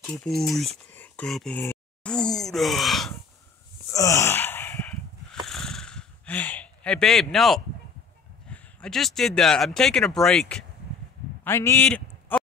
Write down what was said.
Good boys. Good boys. Hey, babe, no. I just did that. I'm taking a break. I need a